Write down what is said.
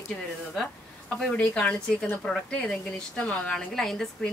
വരുന്നത്. അപ്പോൾ ഇവിടെ ഈ കാണിച്ചേക്കുന്ന പ്രൊഡക്റ്റ് ഏതെങ്കിലും ഇഷ്ടമാകുകയാണെങ്കിൽ അതിന്റെ സ്ക്രീൻ